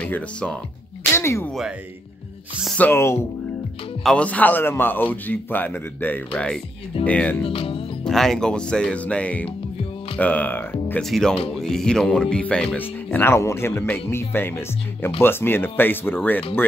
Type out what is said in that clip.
Hear the song. Anyway, so I was hollering at my OG partner today, right? And I ain't gonna say his name, cause he don't want to be famous, and I don't want him to make me famous and bust me in the face with a red brick.